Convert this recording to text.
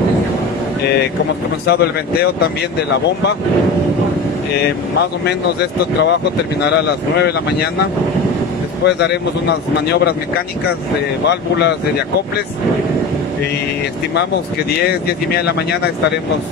Como hemos comenzado el venteo también de la bomba, más o menos este trabajo terminará a las 9 de la mañana. Después daremos unas maniobras mecánicas de válvulas, de acoples, y estimamos que 10, 10 y media de la mañana estaremos